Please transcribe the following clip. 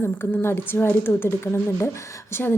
നമുക്കൊന്നൊന്ന് അടിച്ചു വാരി തൂത്തെടുക്കണമെന്നുണ്ട്. പക്ഷേ.